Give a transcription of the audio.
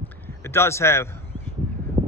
It does have